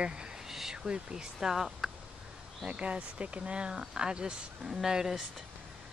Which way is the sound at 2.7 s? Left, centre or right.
Right.